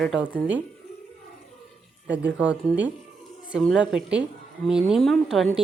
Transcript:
అవుతుంది, దగ్గరికి అవుతుంది. సిమ్లో పెట్టి మినిమం 20.